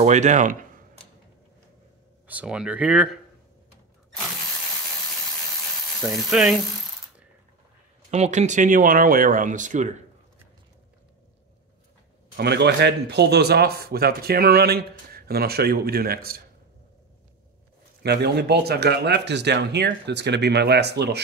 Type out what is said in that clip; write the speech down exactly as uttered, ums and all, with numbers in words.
Our way down. So under here, same thing. And we'll continue on our way around the scooter. I'm gonna go ahead and pull those off without the camera running, and then I'll show you what we do next. Now the only bolts I've got left is down here. That's gonna be my last little